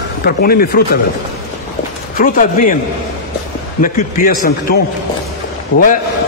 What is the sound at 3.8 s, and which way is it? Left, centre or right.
Speech, left.